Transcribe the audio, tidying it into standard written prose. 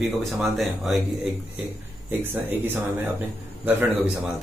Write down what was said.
को भी संभालते हैं और एक ही समय में अपने गर्लफ्रेंड को भी संभालते हैं।